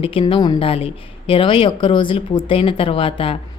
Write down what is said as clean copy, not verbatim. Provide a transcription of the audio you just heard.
కింద ఉండాలి. 21 రోజులు పూర్తయిన తర్వాత.